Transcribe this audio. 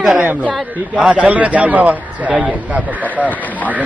कर रहे हैं हम लोग। ठीक है, हाँ, चल रहे, चल बाबा, जाइए। पता।